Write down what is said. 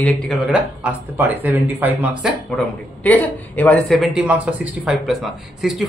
Electrical বগেরা আসতে পারে 75 মার্কসে মোটামুটি, ঠিক আছে? এবারে 70 মার্কস বা 65 plus marks, 65।